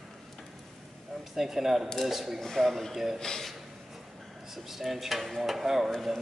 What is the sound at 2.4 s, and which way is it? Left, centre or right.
Speech, centre.